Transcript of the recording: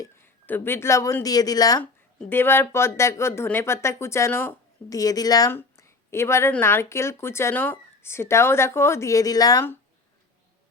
তো বিট লবণ দিয়ে দিলাম। দেওয়ার পর দেখো ধনে পাতা কুচানো দিয়ে দিলাম। এবারে নারকেল কুচানো সেটাও দেখো দিয়ে দিলাম।